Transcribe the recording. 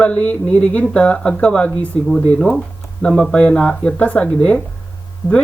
ಅಲ್ಲಿ ನೀರಿಗಿಂತ ಅಗ್ಗವಾಗಿ ಸಿಗುವುದೇನು? ನಮ್ಮ ಪಯಣ ಎತ್ತ ಸಾಗಿದೆ.